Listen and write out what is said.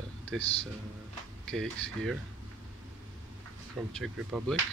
This cakes here from Czech Republic.